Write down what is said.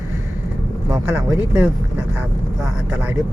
มองข้างหลังไว้นิดนึงนะครับว่าอันตรายหรือ